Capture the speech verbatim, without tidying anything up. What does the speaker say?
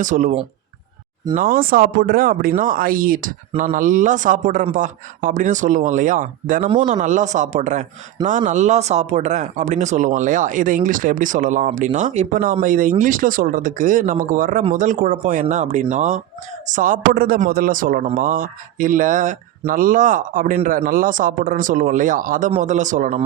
சொல்லுவோம். நான் சாப்பிட்றேன் அப்படின்னா ஐ ஈட். நான் நல்லா சாப்பிட்றேன்ப்பா அப்படின்னு சொல்லுவோம் இல்லையா? தினமும் நான் நல்லா சாப்பிட்றேன், நான் நல்லா சாப்பிட்றேன் அப்படின்னு சொல்லுவோம் இல்லையா? இதை இங்கிலீஷில் எப்படி சொல்லலாம் அப்படின்னா, இப்போ நாம் இதை இங்கிலீஷில் சொல்கிறதுக்கு நமக்கு வர்ற முதல் குழப்பம் என்ன அப்படின்னா, சாப்பிட்றத முதல்ல சொல்லணுமா, இல்லை நல்லா அப்படின்ற நல்லா சாப்பிட்றேன்னு சொல்லுவோம் இல்லையா, அதை முதல்ல சொல்லணுமா?